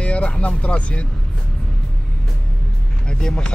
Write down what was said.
رحنا متراسين هذه من.